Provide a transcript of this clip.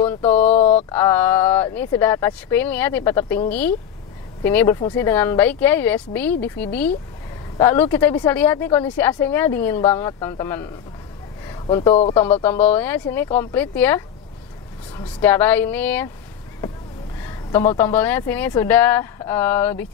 Untuk ini sudah touchscreen ya, tipe tertinggi. Sini berfungsi dengan baik ya, USB, DVD. Lalu kita bisa lihat nih kondisi AC-nya dingin banget teman-teman. Untuk tombol-tombolnya sini komplit ya. Secara ini tombol-tombolnya sini sudah lebih.